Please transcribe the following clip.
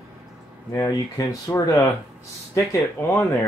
Now you can sort of stick it on there.